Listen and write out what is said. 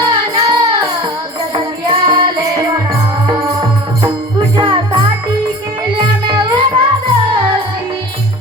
तुझ्यासाठी आले वना. तुझ्यासाठी केल्या मी एकादशी.